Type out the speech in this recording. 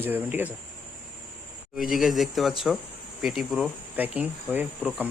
যাবেন, ঠিক আছে? ওই যে দেখতে পাচ্ছ পেটি পুরো প্যাকিং হয়ে পুরো।